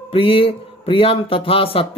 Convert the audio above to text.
प्रियम तथा सत्य।